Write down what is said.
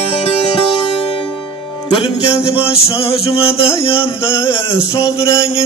Ölüm geldi başucuma dayandı, soldu rengin.